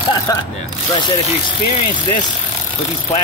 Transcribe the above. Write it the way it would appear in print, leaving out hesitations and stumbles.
Yeah. So I said, if you experience this with these plastic